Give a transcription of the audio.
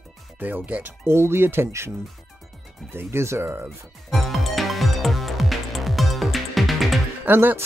They'll get all the attention they deserve. And that's